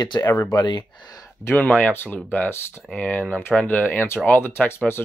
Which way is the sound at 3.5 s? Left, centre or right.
Left.